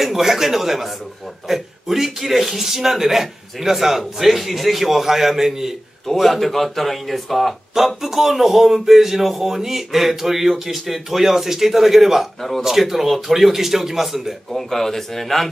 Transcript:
1500円でございます。なるほど。売り切れ必至なんでね、皆さんぜひぜひお早めに。どうやって買ったらいいんですか？パップコーンのホームページの方に、取り置きして問い合わせしていただければ、なるほど。チケットの方取り置きしておきますんで。今回はですね、なん